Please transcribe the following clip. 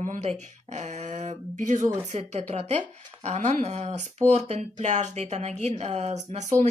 Момундай бирюзовый цветте турат. Анан спорт энд пляж дейт, анан кийин на.